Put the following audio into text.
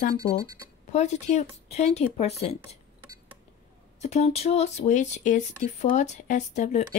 Example, positive 20%. The control switch is default SWA.